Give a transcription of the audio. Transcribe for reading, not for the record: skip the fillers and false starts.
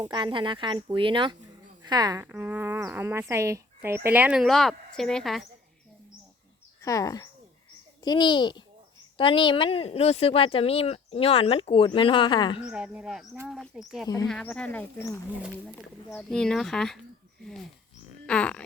รงการธนาคารปุ๋ยเนาะค่ะอ๋อเอามาใส่ไปแล้วหนึ่งรอบใช่ไหมคะ ค่ะ ที่นี่ ตอนนี้มันรู้สึกว่าจะมีหย่อนมันกูดแม่นบ่ค่ะ นี่แหละนี่แหละน้องมันไปแก้ปัญหาประท่านใดตัวหนึ่งนี่มันจะเป็นยอด นี่เนาะค่ะ นี่ อ่า